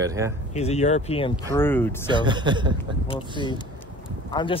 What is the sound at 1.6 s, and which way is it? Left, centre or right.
Speech, centre.